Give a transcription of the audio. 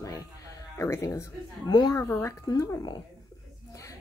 Everything is more of a wreck than normal.